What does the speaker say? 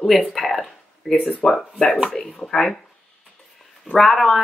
Lift pad, I guess is what that would be, okay? Right on.